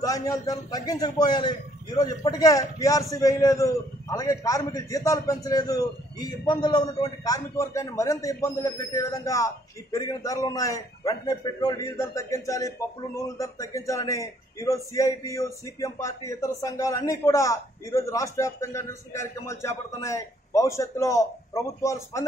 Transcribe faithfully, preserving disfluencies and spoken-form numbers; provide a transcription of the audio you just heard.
ధాన్యాల ధరలు తగ్గించకపోయాలి. ఈరోజు ఇప్పటికే పీఆర్సీ వేయలేదు, అలాగే కార్మికుల జీతాలు పెంచలేదు. ఈ ఇబ్బందుల్లో ఉన్నటువంటి కార్మిక వర్గాన్ని మరింత ఇబ్బందులకు పెట్టే విధంగా ఈ పెరిగిన ధరలు ఉన్నాయి. వెంటనే పెట్రోల్ డీజిల్ ధరలు తగ్గించాలి, పప్పులు నూనెల ధరలు తగ్గించాలని ఈరోజు CITU, CPM party, ఇతర సంఘాలు అన్నీ కూడా ఈరోజు రాష్ట్ర వ్యాప్తంగా నిరసన కార్యక్రమాలు చేపడుతున్నాయి. భవిష్యత్తులో ప్రభుత్వాలు స్పందించాలి.